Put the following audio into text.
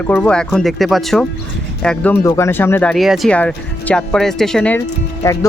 করব। এখন দেখতে পাচ্ছ একদম দোকানের সামনে দাঁড়িয়ে আছি, আর চাঁদপাড়া স্টেশনের একদম।